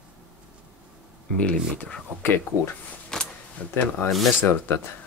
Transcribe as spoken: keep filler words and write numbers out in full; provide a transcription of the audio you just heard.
Millimeter. Okay, good. And then I measure that.